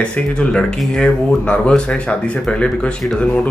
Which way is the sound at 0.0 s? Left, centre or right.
Centre.